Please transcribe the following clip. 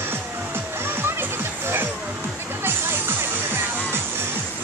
I don't want to get the flu because I like.